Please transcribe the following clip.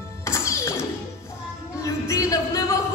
Людина в невагомості.